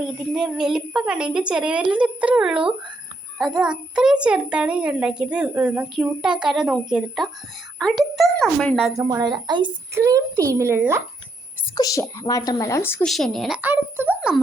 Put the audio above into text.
ഇതിന്റെ വലിപ്പം കണ്ട, എന്റെ ചെറിയ വിരലിന്റെ ഇത്രേ ഉള്ളൂ. അത് അത്രയും ചെറുതാണ് ഞാൻ ഉണ്ടാക്കിയത്. ക്യൂട്ടാക്കാനാണ് നോക്കിയത് കേട്ടോ. അടുത്തത് നമ്മൾ ഉണ്ടാക്കാൻ പോണ ഒരു ഐസ്ക്രീം തീമിലുള്ള സ്കുഷിയാണ്, water melon squishy തന്നെയാണ് അടുത്തത് നമ്മൾ.